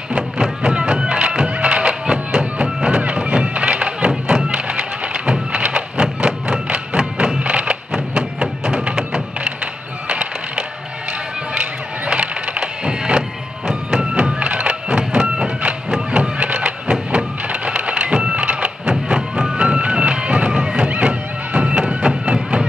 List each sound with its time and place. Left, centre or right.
0.1 s music: centre
12.1 s wood: centre
13.7 s music: centre
14.1 s a sound: right